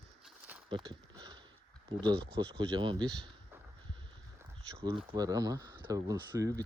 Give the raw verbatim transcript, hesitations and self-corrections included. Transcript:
Bakın burada koskocaman bir çukurluk var ama tabii bunun suyu.